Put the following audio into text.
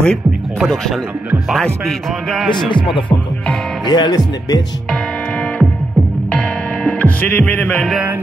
Production. Nice beat. Listen to this motherfucker. Yeah, listen it, bitch. Shitty mini man.